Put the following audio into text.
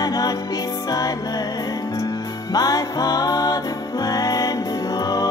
Cannot be silent. My Father planned it all.